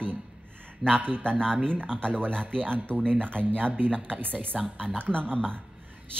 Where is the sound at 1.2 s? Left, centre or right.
Left.